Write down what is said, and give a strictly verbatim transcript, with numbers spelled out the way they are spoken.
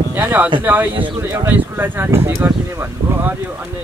यहाँले हजुरले स्कुल एउटा स्कुललाई चाहिँ अलिक फ्री गरिदिने भन्नुभयो, अरू अन्य।